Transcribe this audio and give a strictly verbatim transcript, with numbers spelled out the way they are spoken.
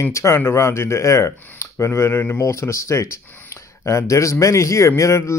Turned around in the air when we're in the molten state. And there is many here.